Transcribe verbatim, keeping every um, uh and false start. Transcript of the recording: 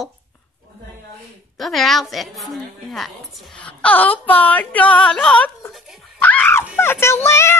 Oh, their outfits. Yeah. Oh my god! Oh, ah, that's hilarious!